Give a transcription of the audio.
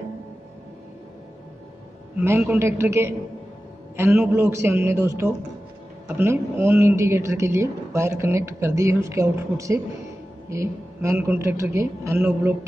Main contactor के NO block से हमने दोस्तों अपने ऑन इंडिकेटर के लिए वायर कनेक्ट कर दी है उसके आउटपुट से। ये मेन कॉन्टैक्टर के NO block.